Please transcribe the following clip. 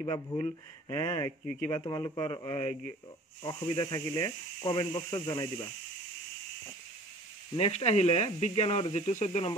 কিবা ভুল, কিবা তোমালোকৰ অসুবিধা থাকিলে কমেণ্ট বক্সত জনাই দিবা। নেক্সট আহিলে বিজ্ঞানৰ যিটো 14 নম্বৰ।